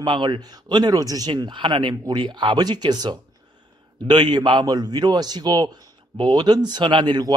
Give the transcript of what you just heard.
소망을 은혜로 주신 하나님 우리 아버지께서 너희 마음을 위로하시고 모든 선한 일과.